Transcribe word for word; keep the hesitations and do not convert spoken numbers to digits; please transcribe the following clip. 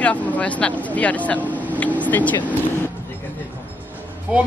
Fotografen och fråga snällt. Vi gör det sen. Stay tuned. Två.